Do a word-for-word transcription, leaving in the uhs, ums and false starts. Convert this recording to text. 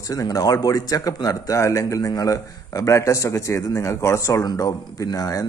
നിങ്ങളുടെ all body checkup നടത്തുക, അല്ലെങ്കിൽ നിങ്ങൾ ബ്ലഡ് ടെസ്റ്റ് ഒക്കെ ചെയ്ത് നിങ്ങൾക്ക് കൊളസ്ട്രോൾ ഉണ്ടോ, പിന്നെ.